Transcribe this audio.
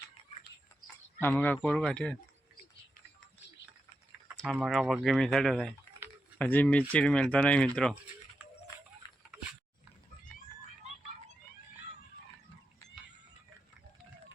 આમાં કા કોરું કાઢે, આમાં કા વગે મીસાડ્યો થાય. હજી મિર્ચી મેલતો નહીં મિત્રો.